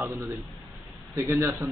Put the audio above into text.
ആകുന്നതിൽ തികഞ്ഞ.